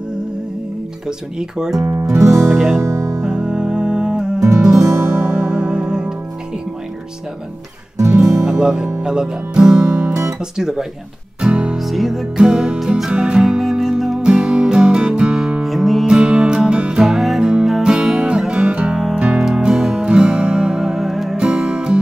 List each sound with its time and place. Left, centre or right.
1.6 s speech: centre
2.1 s music: right
2.5 s speech: centre
2.8 s speech: right
3.4 s music: centre
8.0 s music: right
8.5 s speech: centre
11.4 s music: centre
11.8 s music: centre
14.2 s music: centre
15.6 s music: centre
16.1 s music: centre
21.4 s music: centre